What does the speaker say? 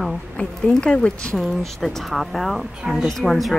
I think I would change the top out, and this one's